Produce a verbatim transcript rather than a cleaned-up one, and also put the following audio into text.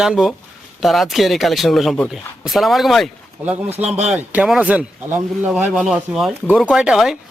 জানবো তার আজকের এই কালেকশনগুলো সম্পর্কে। আসসালামু আলাইকুম ভাই। ওয়ালাইকুম আসসালাম ভাই। কেমন আছেন? আলহামদুলিল্লাহ ভাই, ভালো আছি ভাই। গরু কয়টা ভাই?